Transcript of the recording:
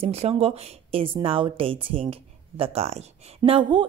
Mhlongo is now dating the guy. Now, who